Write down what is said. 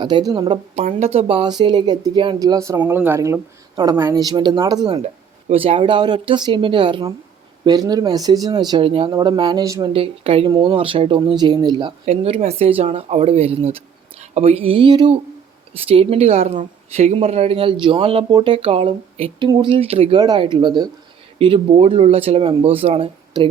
അതായത് നമ്മുടെ പണ്ടത്തെ ബാഴ്സയിലേക്ക് എത്തിക്കാനായിട്ടുള്ള ശ്രമങ്ങളും കാര്യങ്ങളും നമ്മുടെ മാനേജ്മെൻറ്റ് നടത്തുന്നുണ്ട്. അപ്പോൾ ചാവിയുടെ ആ ഒരു ഒറ്റ സ്റ്റേറ്റ്മെൻറ്റ് കാരണം വരുന്നൊരു മെസ്സേജ് എന്ന് വെച്ച് കഴിഞ്ഞാൽ നമ്മുടെ മാനേജ്മെൻറ്റ് കഴിഞ്ഞ 3 വർഷമായിട്ട് ഒന്നും ചെയ്യുന്നില്ല എന്നൊരു മെസ്സേജാണ് അവിടെ വരുന്നത്. അപ്പോൾ ഈ ഒരു സ്റ്റേറ്റ്മെൻറ്റ് കാരണം ശരിക്കും പറഞ്ഞു കഴിഞ്ഞാൽ ജോൺ ലപ്പോർട്ടേക്കാളും ഏറ്റവും കൂടുതൽ ട്രിഗേർഡ് ആയിട്ടുള്ളത് ഈ ഒരു ബോർഡിലുള്ള ചില മെമ്പേഴ്സാണ്.